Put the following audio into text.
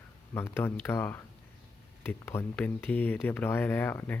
บางต้นก็ ติดผลเป็นที่เรียบร้อยแล้วนะ